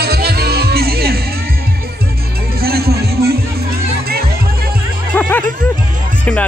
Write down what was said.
Di sini. Di sana, ibu yuk.